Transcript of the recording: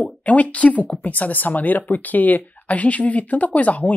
É um equívoco pensar dessa maneira porque a gente vive tanta coisa ruim.